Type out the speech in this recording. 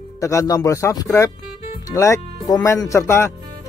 Tekan tombol subscribe, like, komen, serta